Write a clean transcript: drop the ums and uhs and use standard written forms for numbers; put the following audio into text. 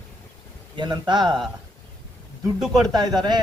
ಏನಂತ ದುಡ್ಡು ಕೊಡ್ತಾ ಇದ್ದಾರೆ.